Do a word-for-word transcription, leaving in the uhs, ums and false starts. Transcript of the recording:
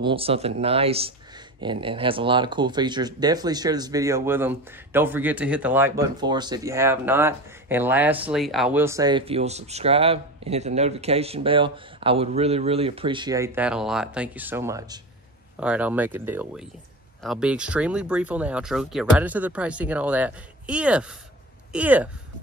Want something nice and, and has a lot of cool features, definitely share this video with them. Don't forget to hit the like button for us if you have not. And lastly, I will say if you'll subscribe and hit the notification bell, I would really, really appreciate that a lot. Thank you so much. All right, I'll make a deal with you. I'll be extremely brief on the outro, get right into the pricing and all that. If, if